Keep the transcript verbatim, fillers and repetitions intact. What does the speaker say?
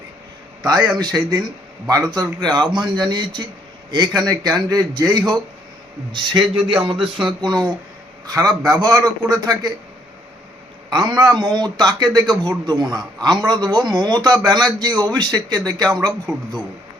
তাই আমি সেই দিন বারো তারিখে আহ্বান জানিয়েছি, এখানে ক্যান্ডিডেট যেই হোক, সে যদি আমাদের সঙ্গে কোনো খারাপ ব্যবহারও করে থাকে, আমরা মম তাকে দেখে ভোট দেবো না, আমরা দেবো মমতা ব্যানার্জি অভিষেককে দেখে আমরা ভোট দেবো।